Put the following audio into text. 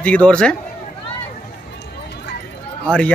की दौर से। और।